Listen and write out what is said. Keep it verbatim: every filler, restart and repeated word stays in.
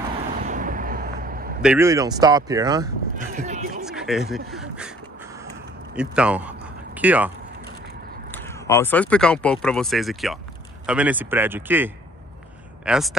They really don't stop here, huh? It's crazy. Então, aqui, ó. Ó, só explicar um pouco pra vocês aqui, ó. Tá vendo esse prédio aqui? Esta